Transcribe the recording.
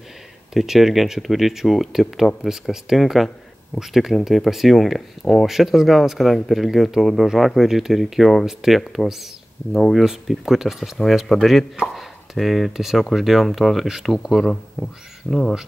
Tai čia irgi ant šitų ričių tip top viskas tinka, užtikrintai pasijungia. O šitas galas, kadangi per ilgi, tuo labiau žvaklaidžiai, tai reikėjo vis tiek tuos naujus pypkutės, tas naujas padaryt. Tai tiesiog uždėjom to iš tų, kur už, nu, aš.